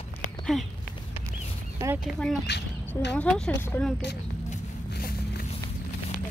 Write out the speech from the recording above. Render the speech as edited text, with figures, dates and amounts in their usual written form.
Ahora que cuando subimos a los columpios.